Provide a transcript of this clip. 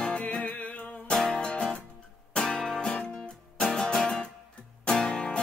You.